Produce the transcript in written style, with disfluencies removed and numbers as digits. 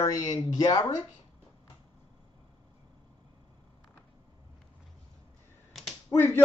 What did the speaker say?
Marian Gaborik. We've